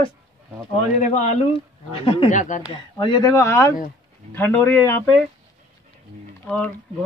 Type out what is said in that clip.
और ये देखो आलू, और ये देखो आग, ठंड हो रही है यहाँ पे। और।